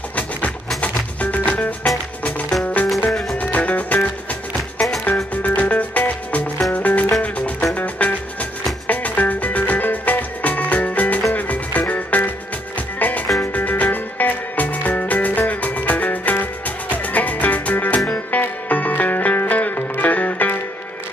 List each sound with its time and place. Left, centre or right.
0.7 s music: left
3.1 s music: centre
3.3 s music: left